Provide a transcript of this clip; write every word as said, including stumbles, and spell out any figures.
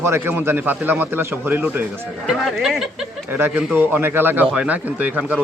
পরে কেমন জানি পাতিলা মাতিলা সব হরিলুট হয়ে গেছে। এটা কিন্তু অনেক এলাকা হয় না, কিন্তু এখানকার।